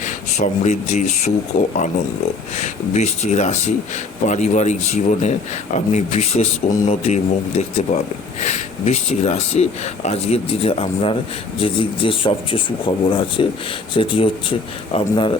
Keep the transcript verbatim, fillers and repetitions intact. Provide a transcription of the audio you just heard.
সমৃদ্ধি, সুখ ও আনন্দ। বৃশ্চিক রাশি, পারিবারিক জীবনে আপনি বিশেষ উন্নতির মুখ দেখতে পাবেন। বৃশ্চিক রাশি, আজকের দিনে আপনার যেদিক দিয়ে সবচেয়ে সুখবর আছে সেটি হচ্ছে আপনার।